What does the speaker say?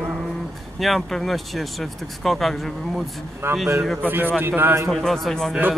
Nie mam pewności jeszcze w tych skokach, żeby móc iść i wypatrywać to na 100%. Mam.